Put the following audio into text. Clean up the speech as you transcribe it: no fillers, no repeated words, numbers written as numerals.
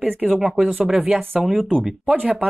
pesquisa alguma coisa sobre aviação no YouTube. Pode reparar